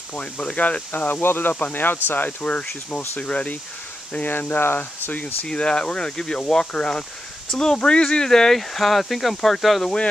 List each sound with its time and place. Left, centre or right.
0.1 s speech: left
1.5 s speech: left
5.2 s speech: left; by 9.8 s centre